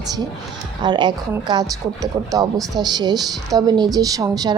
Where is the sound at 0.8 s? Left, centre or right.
Centre.